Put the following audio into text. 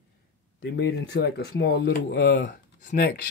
They made it into like a small little snack.